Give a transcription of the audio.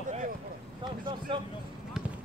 Stop, stop, stop.